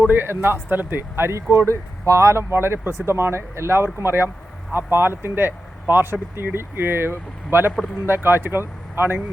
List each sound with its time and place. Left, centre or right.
0.1 s speech: right